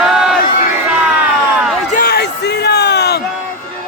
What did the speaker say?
Jai Shriram.